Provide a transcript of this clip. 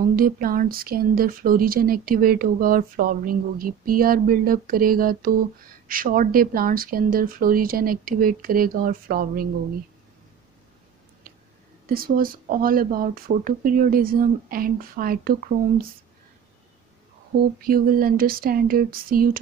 Day plants के अंदर florigen activate होगा और फ्लावरिंग होगी। PR buildup करेगा तो short day plants के अंदर फ्लोरिजन एक्टिवेट करेगा और फ्लावरिंग होगी। This was all about photoperiodism and phytochromes. Hope you will understand it. See you.